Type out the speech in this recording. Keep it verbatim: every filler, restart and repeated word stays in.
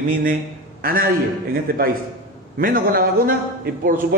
A nadie en este país, menos con la vacuna y por supuesto.